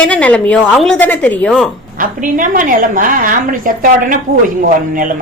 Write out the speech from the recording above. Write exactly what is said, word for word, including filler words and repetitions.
என்ன நிலைமையோ அவங்களுக்கு தானே தெரியும். அப்படின்னாம்மா நிலமை? ஆம்பளை செத்த உடனே பூ வச்சுங்க போகணும் நிலமை.